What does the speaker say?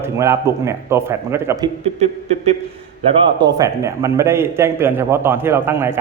ถึงเวลาปลุกเนี่ยตัวแฟลชมันก็จะกระพริบปิ๊บปิ๊บปิ๊บปิ๊บแล้วก็ตัวแฟลชเนี่ยมันไม่ได้แจ้งเตือนเฉพาะตอนที่เราตั้งนาฬิกา